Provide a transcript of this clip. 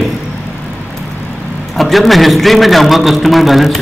अब जब मैं हिस्ट्री में जाऊंगा कस्टमर बैलेंस।